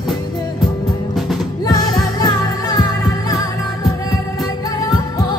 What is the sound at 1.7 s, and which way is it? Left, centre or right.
Music, centre.